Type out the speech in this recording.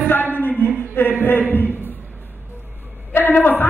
Esali nini? Ebebi. Bien-aimé.